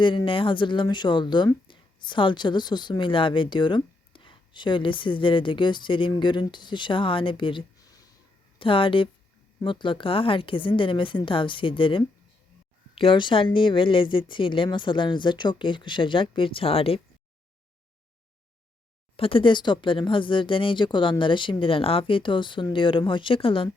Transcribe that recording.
Üzerine hazırlamış olduğum salçalı sosumu ilave ediyorum. Şöyle sizlere de göstereyim. Görüntüsü şahane bir tarif. Mutlaka herkesin denemesini tavsiye ederim. Görselliği ve lezzetiyle masalarınıza çok yakışacak bir tarif. Patates toplarım hazır. Deneyecek olanlara şimdiden afiyet olsun diyorum. Hoşça kalın.